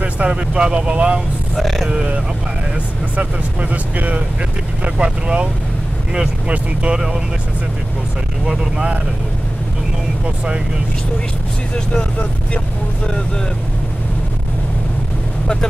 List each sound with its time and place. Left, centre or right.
0.0 s speech: right
1.6 s speech: centre
1.9 s speech: centre
3.7 s speech: right
8.5 s speech: centre
10.2 s speech: centre